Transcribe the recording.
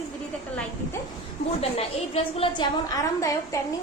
ভিডিওতে একটা লাইক দিতে ভুলবেন না। এই ড্রেসগুলো যেমন আরামদায়ক তেমনি।